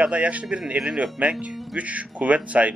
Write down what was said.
Ya da yaşlı birinin elini öpmek güç, kuvvet sahibi.